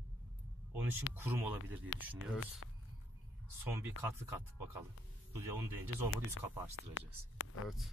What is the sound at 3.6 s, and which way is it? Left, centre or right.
Speech, centre.